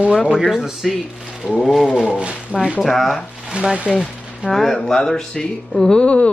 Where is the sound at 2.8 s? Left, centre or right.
Centre.